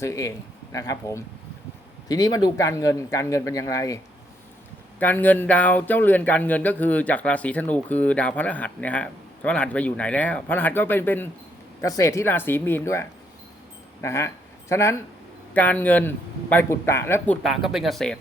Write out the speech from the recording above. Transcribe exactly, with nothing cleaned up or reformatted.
ซื้อเองนะครับผม ทีนี้มาดูการเงินการเงินเป็นอย่างไร การเงินดาวเจ้าเรือนการเงินก็คือจากราศีธนูคือดาวพฤหัสนะฮะพฤหัสไปอยู่ไหนแล้วพฤหัสก็เป็นเป็นเกษตรที่ราศีมีนด้วย นะฮะฉะนั้นการเงินไปปุตตะและปุตตะก็เป็นเกษตร